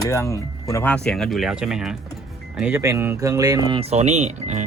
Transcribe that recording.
เรื่องคุณภาพเสียงกันอยู่แล้วใช่ไหมฮะ อันนี้จะเป็นเครื่องเล่นโซนี่นะฮะ